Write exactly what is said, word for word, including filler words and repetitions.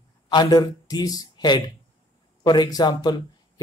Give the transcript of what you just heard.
under this head. For example,